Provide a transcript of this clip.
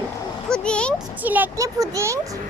Puding, çilekli puding.